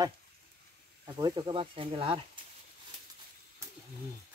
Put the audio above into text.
Đây, với cho các bác xem cái lá này.